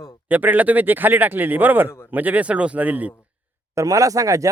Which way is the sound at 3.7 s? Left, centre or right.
Right.